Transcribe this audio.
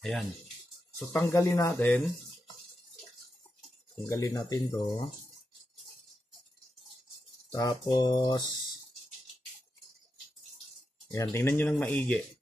Ayan. So, tanggalin natin. Tanggalin natin to. Tapos, ayan, tingnan nyo ng maigi.